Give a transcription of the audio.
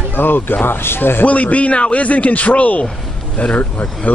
Oh gosh. Willie B now is in control. That hurt like.